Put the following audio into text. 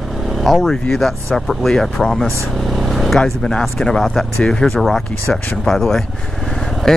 I'll review that separately, I promise. Guys have been asking about that too. Here's a rocky section, by the way.